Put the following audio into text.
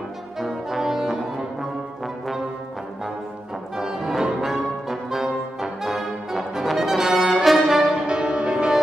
(no speech)